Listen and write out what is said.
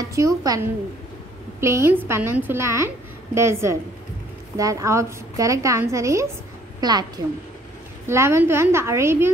Plateau, plains, peninsula and desert. That correct answer is plateau. 11th one, the Arabian